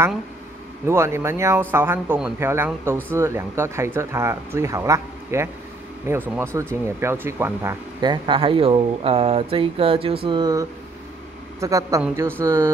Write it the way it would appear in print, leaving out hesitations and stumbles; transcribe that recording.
如果你们要烧焊工很漂亮，都是两个开着它最好啦，OK，没有什么事情也不要去管它，OK。它还有这一个就是这个灯就是。